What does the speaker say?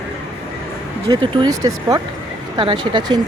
যেহেতু tourist spot, তারা সেটা।